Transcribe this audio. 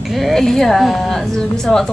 Iya, Suzuki sama.